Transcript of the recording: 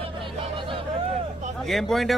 Game point है।